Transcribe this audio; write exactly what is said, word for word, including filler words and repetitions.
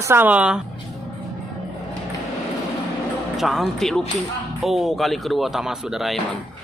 Sama. Cantik looping. Oh, kali kedua tak masuk dari Aiman.